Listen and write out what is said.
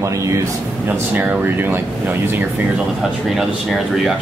Want to use, the scenario where you're doing like, using your fingers on the touchscreen, other scenarios where you actually